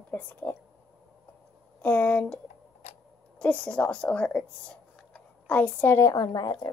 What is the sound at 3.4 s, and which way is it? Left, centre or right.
A woman's voice, centre.